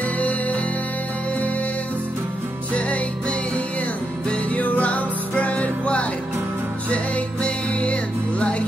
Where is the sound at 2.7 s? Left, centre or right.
Left.